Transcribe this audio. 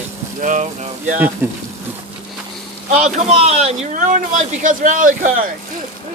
No, no. Yeah. Oh, come on! You ruined my Because Rally car!